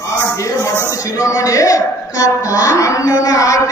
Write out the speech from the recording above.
ಹಾಗೆ ಮಠದ ಶಿರೋಮಣಿ ಅಣ್ಣನ.